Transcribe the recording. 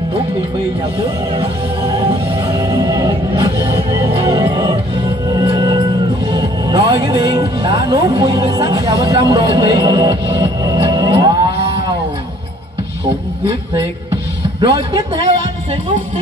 Nuốt viên bi vào trước. Rồi cái viên đã nuốt nguyên viên sắt vào bên trong rồi thì wow, khủng khiếp thiệt. Rồi tiếp theo anh sẽ nuốt.